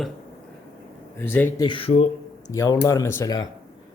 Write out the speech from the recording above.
Özellikle şu yavrular mesela.